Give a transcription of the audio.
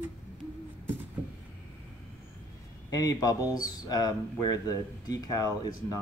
Any bubbles where the decal is